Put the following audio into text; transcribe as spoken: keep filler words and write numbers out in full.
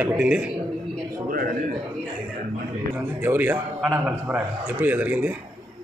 కొట్టింది ఎవరియా? ఎప్పుడు జరిగింది?